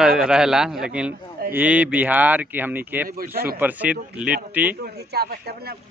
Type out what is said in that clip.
रहेला, लेकिन ये बिहार की हमनी के सुप्रसिद्ध लिट्टी।